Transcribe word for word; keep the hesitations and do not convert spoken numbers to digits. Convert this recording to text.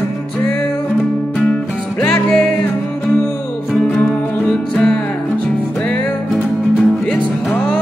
Tell. So black and blue from all the times you fell. It's hard.